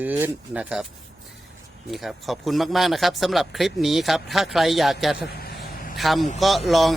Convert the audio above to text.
นนะครับ นี่ครับขอบคุณมากๆนะครับสำหรับคลิปนี้ครับ ถ้าใครอยากจะ ทำก็ลอง